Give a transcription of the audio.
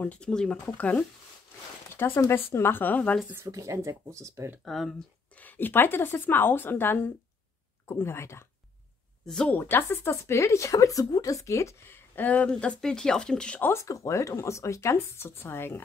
Und jetzt muss ich mal gucken, wie ich das am besten mache, weil es ist wirklich ein sehr großes Bild. Ich breite das jetzt mal aus und dann gucken wir weiter. So, das ist das Bild. Ich habe so gut es geht das Bild hier auf dem Tisch ausgerollt, um es euch ganz zu zeigen.